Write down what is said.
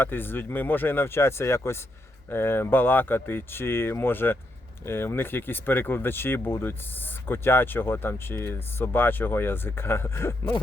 З людьми, може, і навчаться якось балакати, чи може в них якісь перекладачі будуть з котячого там чи з собачого язика. Ну,